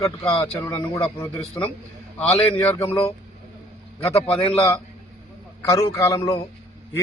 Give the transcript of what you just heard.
చెరువులను కూడా పునరుద్ధరిస్తున్నాం. ఆలయ నియోజకవర్గంలో గత 10 ఏళ్ల కరువు కాలంలో.